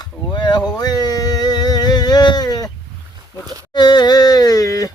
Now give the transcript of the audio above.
ઓએ હોએ. એ.